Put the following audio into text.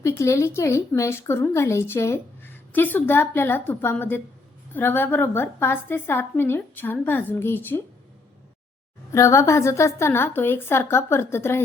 पिकलेली केळी मॅश करून घालायची आहे. ती सुद्धा आपल्याला तुपामध्ये रव्याबरोबर 5 ते 7 मिनिट छान भाजून घ्यायची. रवा भाजत असताना तो एकसारखा परतत राहायचा.